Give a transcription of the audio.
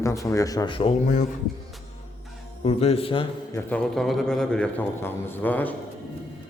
Sonra yaşayış olmayıb. Burada isə yataq otağıdır, belə bir yataq otağımız var.